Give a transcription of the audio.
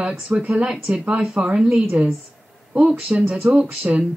Works were collected by foreign leaders, auctioned at auction,